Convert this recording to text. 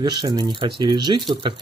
Совершенно не хотели жить, вот как.